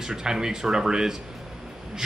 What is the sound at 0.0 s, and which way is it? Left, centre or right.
A man's voice, centre.